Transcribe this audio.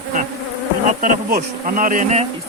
Heh. Bunun alt tarafı boş. Ana arıya ne?